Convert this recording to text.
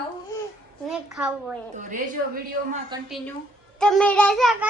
ને ખાવું હોય. તો રેજો વિડીયોમાં કન્ટિન્યુ. તમે રજા.